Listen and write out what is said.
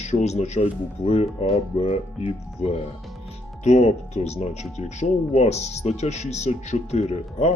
Що означають букви А, Б і В. Тобто, значить, якщо у вас стаття 64А,